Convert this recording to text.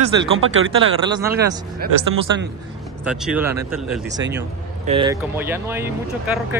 Es del compa que ahorita le agarré las nalgas. Este Mustang está chido, la neta, el diseño. Como ya no hay mucho carro que